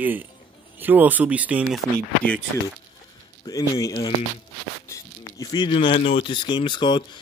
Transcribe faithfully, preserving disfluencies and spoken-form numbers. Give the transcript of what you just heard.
He'll also be staying with me there too. But anyway, um, if you do not know what this game is called,